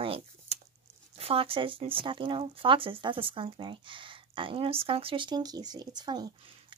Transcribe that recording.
Like foxes and stuff, you know? Foxes, that's a skunk, Mary. You know, skunks are stinky, so it's funny.